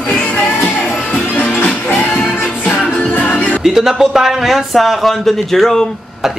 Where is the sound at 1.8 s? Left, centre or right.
Left.